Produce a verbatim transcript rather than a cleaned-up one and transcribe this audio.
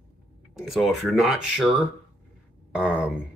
So if you're not sure, um,